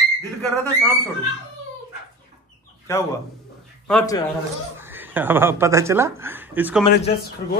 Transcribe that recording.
दिल कर रहा था सांप छोड़ू। क्या हुआ? हट यार। अब पता चला इसको मैंने जस्ट खरगोश।